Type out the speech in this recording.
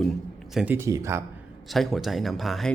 Sensitive ครับ ใช้หัวใจนำพาให้